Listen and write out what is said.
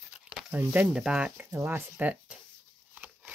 And in the back, the last bit.